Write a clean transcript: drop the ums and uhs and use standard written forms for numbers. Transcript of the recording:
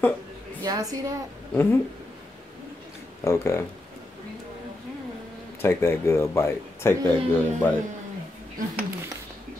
Y'all see that? Mm-hmm. Okay. Take that good bite. Take that good bite.